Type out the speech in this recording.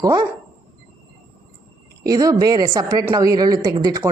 ಇದು ಬೇರೆ ಸಪ್ರೇಟ್ ನಾವು ಈರುಳ್ಳಿ ತೆಗೆದಿಟ್ಕೊಂಡು.